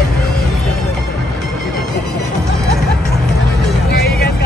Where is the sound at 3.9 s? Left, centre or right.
Left.